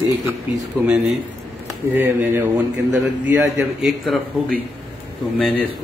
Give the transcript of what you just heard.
एक एक पीस को मैंने ओवन के अंदर रख दिया। जब एक तरफ हो गई तो मैंने इसको।